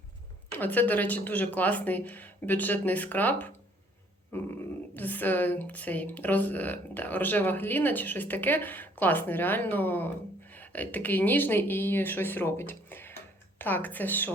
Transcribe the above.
Оце, до речі, дуже класний бюджетний скраб. З цей, да, рожева гліна чи щось таке. Класний, реально такий ніжний і щось робить. Так, це що?